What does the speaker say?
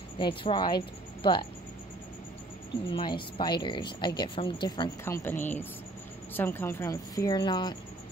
They thrived, but my spiders I get from different companies. Some come from Fearnot.